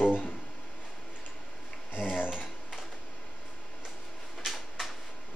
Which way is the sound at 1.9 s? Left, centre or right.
Left.